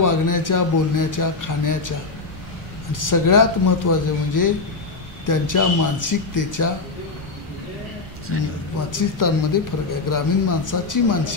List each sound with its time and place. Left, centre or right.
0.0 s speech: left
8.9 s speech: left